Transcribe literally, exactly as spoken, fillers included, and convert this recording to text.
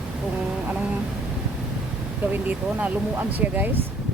Kung anong gawin dito, na lumuan siya, guys.